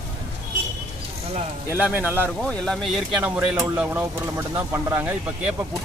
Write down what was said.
எல்லாமே நல்லா இருக்கும். எல்லாமே இயற்கையான முறையில் உள்ள உணவுப் பொருளை மட்டும்தான் பண்ணுறாங்க. இப்போ கேப்பை.